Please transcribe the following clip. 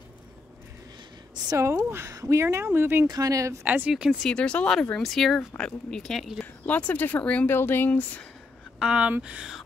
So we are now moving kind of, as you can see, there's a lot of rooms here. Lots of different room buildings.